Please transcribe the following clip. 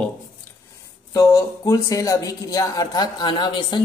तो कुल सेल अभिक्रिया अर्थात अनावेशन